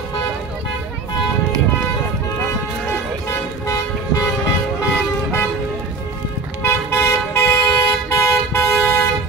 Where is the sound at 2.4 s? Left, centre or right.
Left.